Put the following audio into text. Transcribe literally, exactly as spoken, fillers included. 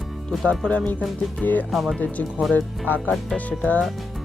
তো তারপরে আমি এখান থেকে আমাদের যে ঘরের আকারটা সেটা।